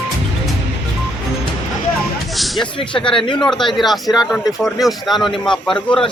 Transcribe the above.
S ವೀಕ್ಷಕರೇ, ನೀವು ನೋಡ್ತಾ ಇದ್ದೀರಾ ಸಿರಾ 24 ನ್ಯೂಸ್. ನಾನು ನಿಮ್ಮ ಬರ್ಗೂರ.